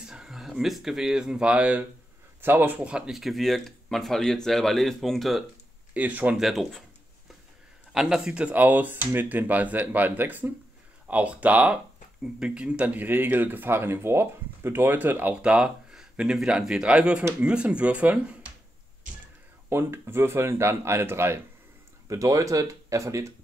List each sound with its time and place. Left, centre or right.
0.0 s speech: centre
2.4 s speech: right
3.1 s speech: centre
5.9 s speech: right
6.3 s speech: centre
7.9 s speech: centre
8.5 s speech: right
15.4 s a sound: centre
16.3 s speech: centre
19.7 s speech: right
22.0 s speech: right